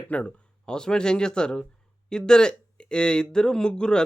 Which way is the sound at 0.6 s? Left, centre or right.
Centre.